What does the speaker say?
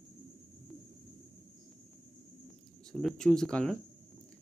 So let's choose the color.